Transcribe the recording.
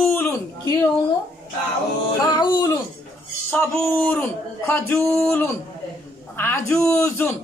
কি হলো? ফাউলুন, সাবুরুন, খাজুলুন, আজুজুন।